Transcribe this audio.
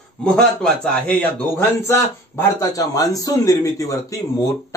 महत्वाचा आहे. या दोघांचा भारताच्या मान्सून निर्मितीवरती मोठा.